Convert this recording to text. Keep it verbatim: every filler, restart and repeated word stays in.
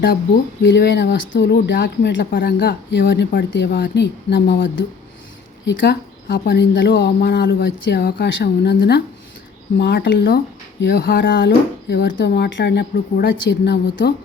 డబ్బు, విలువైన వస్తువులు, డాక్యుమెంట్ల పరంగా ఎవరిని పడితే వారిని నమ్మవద్దు. ఇక అపనిందలు, అవమానాలు వచ్చే అవకాశం ఉన్నందున మాటల్లో, వ్యవహారాలు ఎవరితో మాట్లాడినప్పుడు కూడా చిరునవ్వుతో.